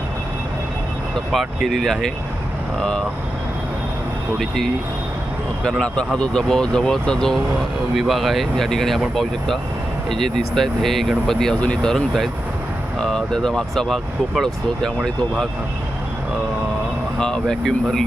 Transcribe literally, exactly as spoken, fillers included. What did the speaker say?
आता पाठ केलेली आहे अ, थोडीशी, कारण आता हा जो जवळ जवळचा जो विभाग आहे, या ठिकाणी आपण पाहू शकता, हे जे दिसत आहेत हे गणपती अजूनही तरंगत आहेत. त्याचा मागचा भाग पोकळ असतो, त्यामुळे तो भाग अ, हा व्हॅक्यूम भरली.